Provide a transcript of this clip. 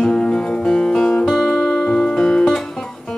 (no speech)